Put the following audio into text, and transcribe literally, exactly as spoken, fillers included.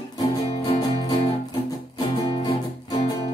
(no speech)